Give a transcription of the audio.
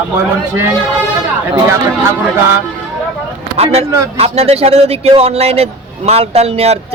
ময়মনসিংহ, এদিকে আপনার ঠাকুরগাঁ। আপনাদের সাথে যদি কেউ অনলাইনে মাল টাল নেওয়ার।